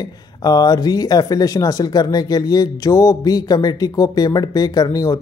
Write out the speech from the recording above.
री एफिलिएशन हासिल करने के लिए जो भी कमेटी को पेमेंट पे करनी होती।